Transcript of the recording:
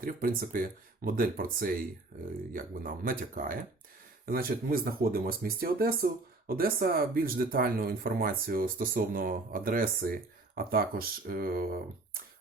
В принципі, модель про це якби нам натякає. Значить, ми знаходимося в місті Одесу. Одеса, більш детальну інформацію стосовно адреси, а також